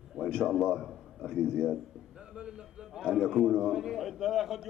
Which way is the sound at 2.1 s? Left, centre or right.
Right.